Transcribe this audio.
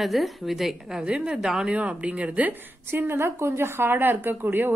அது விதை. அதாவது இந்த தானியம் அப்படிங்கிறது சின்னதா கொஞ்சம் ஹார்டா இருக்கக்கூடிய.